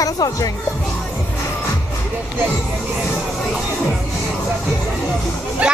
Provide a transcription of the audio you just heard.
Kind of soft drink?